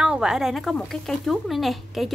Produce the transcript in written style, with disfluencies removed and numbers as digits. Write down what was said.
Và ở đây nó có một cái cây chuốt nữa nè, cây.